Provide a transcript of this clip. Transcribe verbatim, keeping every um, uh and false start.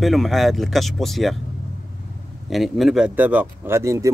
مع هاد ال cache-poussière. يعني من بعد دابا غادي.